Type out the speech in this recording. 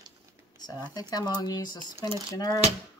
So I think I'm going to use the spinach and herb.